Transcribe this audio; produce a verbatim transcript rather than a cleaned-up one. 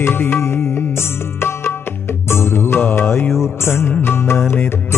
ഗുരുവായൂർ കണ്ണനെ.